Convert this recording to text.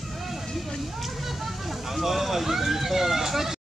行開啦，越嚟越多啦。